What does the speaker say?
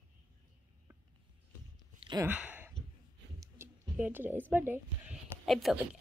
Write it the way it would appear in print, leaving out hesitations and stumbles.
Yeah, today's Monday. I'm filming.